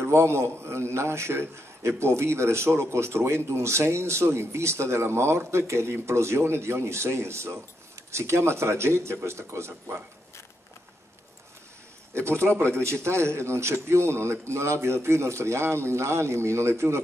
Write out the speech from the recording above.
L'uomo nasce e può vivere solo costruendo un senso in vista della morte, che è l'implosione di ogni senso. Si chiama tragedia questa cosa qua. E purtroppo la grecità non c'è più, non abita più i nostri animi, non è più una